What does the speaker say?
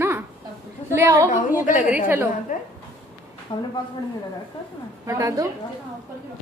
ना ले आओ, भूख लग रही, चलो। हमने पासवर्ड नहीं लगा इसका, हटा दो।